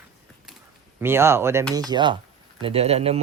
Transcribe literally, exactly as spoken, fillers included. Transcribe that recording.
มีอ่ะโอเดมีเขียเดี๋ยวเดี๋ยวเดี๋ยว.